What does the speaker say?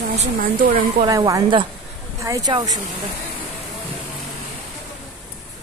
还是蛮多人过来玩的，拍照什么的。